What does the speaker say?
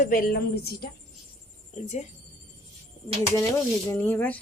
বেললাম লুচিটা, এই যে ভেজে নেবো, ভেজে নিয়ে এবার।